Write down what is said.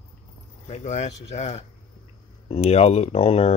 That glass is high. Yeah, I looked on there.